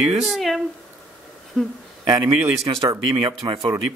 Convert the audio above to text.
Use. There I am. And immediately it's going to start beaming up to my PhotoDepot.